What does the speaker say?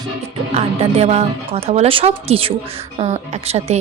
একটু আড্ডা দেওয়া, কথা বলা, সব কিছু একসাথে।